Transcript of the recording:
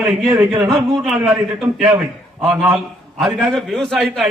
இங்கேயே வைக்கணும்னா 100 நாள் வேலை திட்டம் தேவை. ஆனால் அதுக்காக விவசாயத்தை.